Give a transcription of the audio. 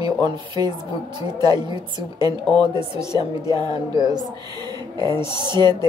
Me on Facebook, Twitter, YouTube, and all the social media handles, and share the